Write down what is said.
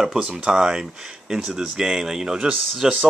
Put some time into this game, and you know, just so.